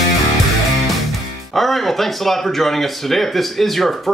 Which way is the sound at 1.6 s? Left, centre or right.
Centre.